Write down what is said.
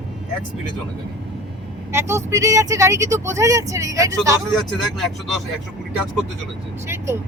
এক স্পিডে চলে গাড়ি। এত স্পিডে যাচ্ছে গাড়ি, কিন্তু বোঝা যাচ্ছে না এই গাড়িটা। 110-এ যাচ্ছে, দেখ না, 110 120 টাচ করতে চলেছে। সেই তো।